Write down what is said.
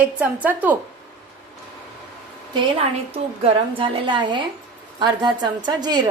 1 चमचा तूप. तेल आणि तूप गरम झालेलं आहे. अर्धा चमचा जिरं.